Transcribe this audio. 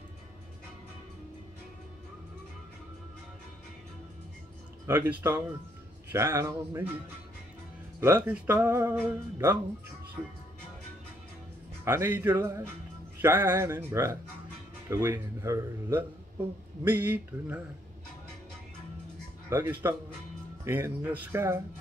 Lucky star, shine on me. Lucky star, don't you see? I need your light shining bright to win her love for me tonight. Lucky star in the sky.